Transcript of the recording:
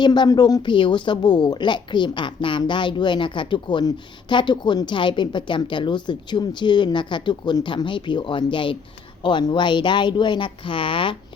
รีมบำรุงผิวสบู่และครีมอาบน้ำได้ด้วยนะคะ ทุกคน ถ้าทุกคนใช้เป็นประจำจะรู้สึกชุ่มชื่นนะคะ ทุกคนทำให้ผิวอ่อนใยอ่อนวัยได้ด้วยนะคะ